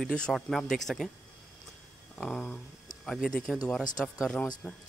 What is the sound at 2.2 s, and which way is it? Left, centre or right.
Speech, centre.